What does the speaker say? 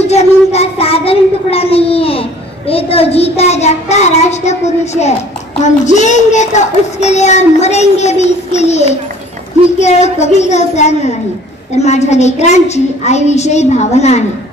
जमीन का साधारण टुकड़ा नहीं है, ये तो जीता जागता राष्ट्र पुरुष है. हम जिएंगे तो उसके लिए और मरेंगे भी इसके लिए. ही केवळ कवी कल्पना नाही, तर माझ्या लेकरांची आईविषयी भावना आहे.